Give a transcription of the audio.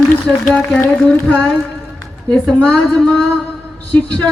અંધશ્રદ્ધા ક્યારે દૂર થાય કે સમાજમાં શિક્ષણ.